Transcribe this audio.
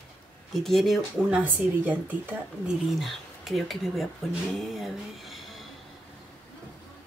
Y tiene una así brillantita divina. Creo que me voy a poner, a ver.